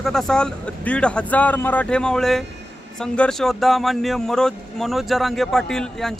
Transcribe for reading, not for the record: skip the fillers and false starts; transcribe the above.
शकत असाल, 1,500 मराठे मावळे संघर्ष योद्धा माननीय मनोज जरांगे पाटील यांच्या.